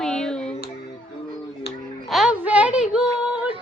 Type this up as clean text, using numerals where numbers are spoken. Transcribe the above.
You. Very good.